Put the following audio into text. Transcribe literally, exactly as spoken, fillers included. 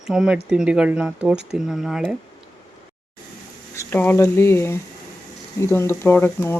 Homemade ತಿಂಡಿಗಳನ್ನ ತೋರಿಸ್ತೀನಿ ನಾನು ನಾಳೆ. ಸ್ಟಾಲಲ್ಲಿ ಇದೊಂದು ಪ್ರಾಡಕ್ಟ್.